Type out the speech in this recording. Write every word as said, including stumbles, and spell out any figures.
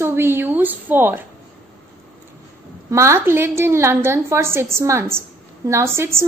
So we use for. Mark lived in London for six months. Now six.